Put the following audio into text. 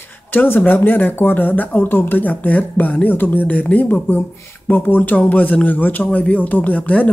ចឹងសម្រាប់អ្នកដែលគាត់ដាក់ automatic update បាទនេះ automatic update នេះបើបងប្អូនចង់ version ក្រោយចង់ឲ្យវា automatic update។